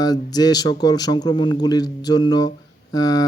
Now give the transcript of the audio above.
যে সকল সংক্রমণগুলির জন্য।